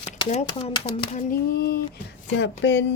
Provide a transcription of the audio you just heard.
แล้วความสัมพันธ์นี้จะเป็น